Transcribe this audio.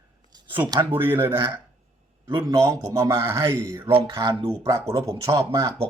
สุพรรณบุรีเลยนะฮะ รุ่นน้องผมเอามาให้ลองทานดูปรากฏว่าผมชอบมาก